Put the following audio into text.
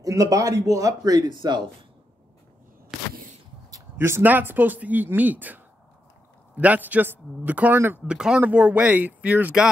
And the body will upgrade itself. You're not supposed to eat meat. That's just the carnivore way fears God.